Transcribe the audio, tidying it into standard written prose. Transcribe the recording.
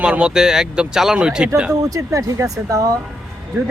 আমার মতে একদম চালানোই ঠিক না। এটা তো উচিত না, ঠিক আছে, তাও যদি।